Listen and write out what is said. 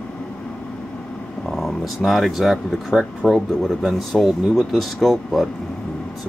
It's not exactly the correct probe that would have been sold new with this scope, but it's